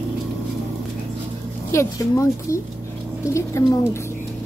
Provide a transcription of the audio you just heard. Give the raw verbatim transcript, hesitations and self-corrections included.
Get your monkey. Get the monkey.